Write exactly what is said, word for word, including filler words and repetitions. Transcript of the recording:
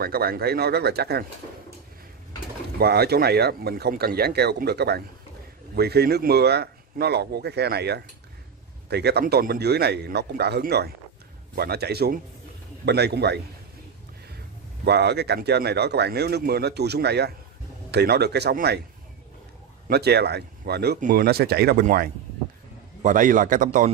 Các bạn thấy nó rất là chắc ha. Và ở chỗ này á, mình không cần dán keo cũng được các bạn. Vì khi nước mưa á, nó lọt vô cái khe này á, thì cái tấm tôn bên dưới này nó cũng đã hứng rồi và nó chảy xuống. Bên đây cũng vậy. Và ở cái cạnh trên này đó các bạn, nếu nước mưa nó chui xuống đây á, thì nó được cái sóng này nó che lại và nước mưa nó sẽ chảy ra bên ngoài. Và đây là cái tấm tôn.